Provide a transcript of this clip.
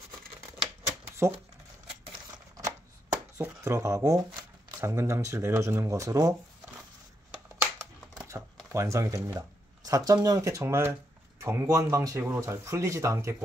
쏙 쏙 들어가고 잠금 장치를 내려주는 것으로 자, 완성이 됩니다. 4.0 이렇게 정말 견고한 방식으로 잘 풀리지도 않게.